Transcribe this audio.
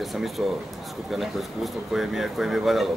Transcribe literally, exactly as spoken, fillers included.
Sam isto skupio neko iskustvo koje mi je, koje mi je valjalo.